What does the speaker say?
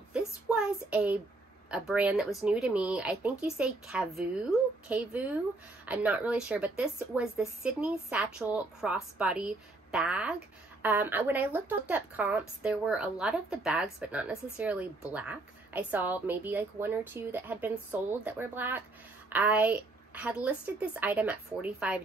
This was a brand that was new to me. I think you say Kavuu. I'm not really sure, but this was the Sydney Satchel Crossbody Bag. When I looked up comps, there were a lot of the bags, but not necessarily black. I saw maybe like one or two that had been sold that were black. I had listed this item at $45.